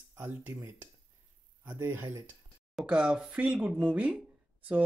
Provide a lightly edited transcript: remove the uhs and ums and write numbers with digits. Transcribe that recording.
Ultimate, అదే highlight. ఒక feel good movie. So.